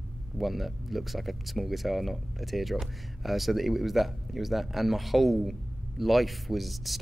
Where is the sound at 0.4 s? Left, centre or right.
Centre.